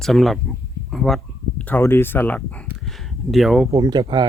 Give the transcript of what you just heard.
สำหรับ วัดเขาดีสลัก เดี๋ยวผมจะพา